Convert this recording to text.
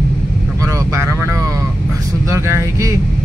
ଆମର ବାରମାଣ ସୁନ୍ଦର ଗାଁ ହେଇକି।